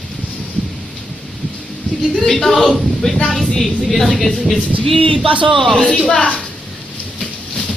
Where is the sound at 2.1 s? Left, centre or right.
Centre.